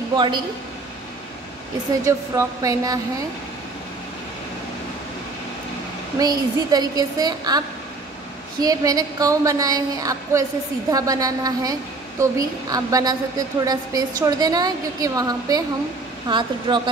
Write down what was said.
Body, इसने जो frock पहना है, मैं इजी तरीके से आप ये मैंने कर्व बनाए हैं, आपको ऐसे सीधा बनाना है तो भी आप बना सकते हो। थोड़ा स्पेस छोड़ देना है क्योंकि वहाँ पे हम हाथ ड्रॉ।